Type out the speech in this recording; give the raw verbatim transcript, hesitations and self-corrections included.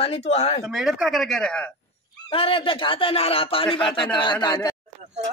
पानी तो है। तो मेरे का करे गए रहा? अरे दिखाते ना रहा पानी। दिखाते ना रहा, ना।